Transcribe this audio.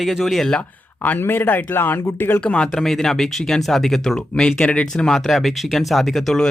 ജോലിയല്ല. Unmarried ആയിട്ടുള്ള ആൺകുട്ടികൾക്ക് മാത്രമേ ഇതിന് അപേക്ഷിക്കാൻ സാധിക്കത്തുള്ളൂ. മെയിൽ കാൻഡിഡേറ്റ്സിന് മാത്രമേ അപേക്ഷിക്കാൻ സാധിക്കത്തുള്ളൂ.